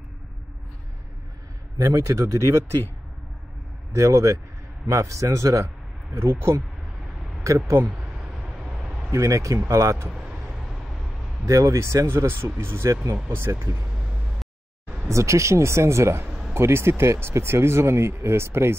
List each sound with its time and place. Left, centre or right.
1.8 s speech: right
3.9 s speech: right
8.0 s vehicle: centre
9.1 s speech: right
10.2 s a sound: centre
10.5 s vehicle: centre
11.4 s speech: right
12.3 s speech: right
13.8 s vehicle: centre
15.0 s speech: right
16.3 s a sound: centre
16.5 s speech: right